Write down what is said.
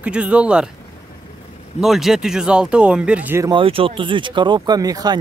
200 доллар. 0706 11 23 33, коробка механик.